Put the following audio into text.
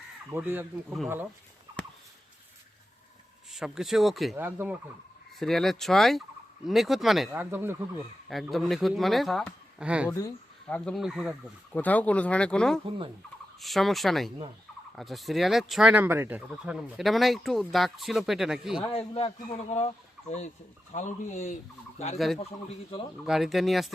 Body একদম খুব ভালো। সব কিছু ওকে। একদম ওকে। সিরিয়ালের 6, নিখুঁত মানের। একদম নিখুঁত গরু। একদম নিখুঁত মানের। মাথা, হ্যাঁ। বডি একদম নিখুঁত একদম। কোথাও কোনো ধরনের কোনো খুন নাই। সমস্যা নাই। না। আচ্ছা, সিরিয়ালের 6 নাম্বার এটা। এটা 6 নম্বর। এটা মানে একটু দাগ ছিল পেটে নাকি? হ্যাঁ, এগুলো একটু মনে করো এই ছাল উঠি, এই গাড়িতে পশম উঠে গিয়েছিল। গাড়িতে নিয়ে আসতে।